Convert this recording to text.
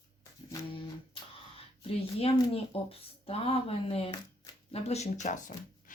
Приємні обставини найближчим часом.